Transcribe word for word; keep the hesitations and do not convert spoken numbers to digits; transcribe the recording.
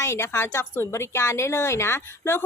นะคะ จากศูนย์บริการได้เลยนะเรื่อง